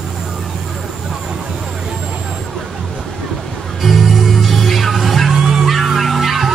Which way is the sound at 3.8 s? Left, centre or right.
Centre.